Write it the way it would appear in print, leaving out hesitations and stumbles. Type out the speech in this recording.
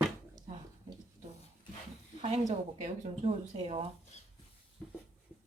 자, 또 하행 적어볼게요. 여기 좀 주워주세요.